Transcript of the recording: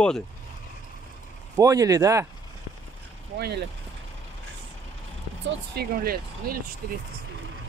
Годы. Поняли, да? Поняли. 500 с фигом лет, ну или 400 с фигом.